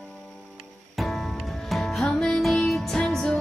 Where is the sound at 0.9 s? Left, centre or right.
Centre.